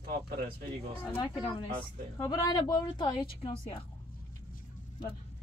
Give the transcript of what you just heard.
تا پرس بری گوست. أنا كده منيس. خبر أنا بقول تا یه چکنو سیاه. بر.